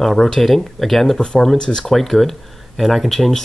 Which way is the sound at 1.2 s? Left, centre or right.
Centre.